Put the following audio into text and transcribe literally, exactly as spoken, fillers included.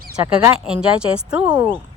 చక్కగా ఎంజాయ్ చేస్తూ.